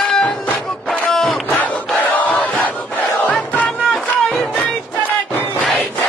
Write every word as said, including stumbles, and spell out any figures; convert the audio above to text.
लागू करो, लागू करो, लागू करो। तानाशाही नहीं चलेगी।